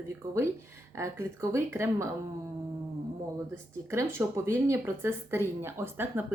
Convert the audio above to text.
Віковий клітковий крем молодості. Крем, що уповільнює процес старіння. Ось так написано.